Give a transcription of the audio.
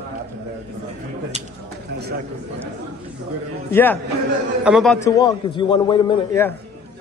Yeah, I'm about to walk if you want to wait a minute, yeah.